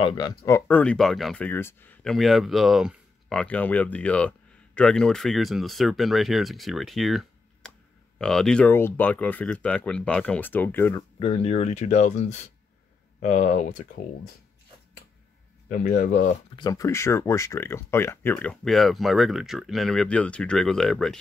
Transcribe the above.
Bakugan, oh, early Bakugan figures. Then we have Bakugan. We have the Dragonoid figures and the Serpent right here, as you can see right here. These are old Bakugan figures back when Bakugan was still good during the early 2000s. What's it called? Then we have, because I'm pretty sure, where's Drago? Oh yeah, here we go. We have my regular, and then we have the other two Dragos I have right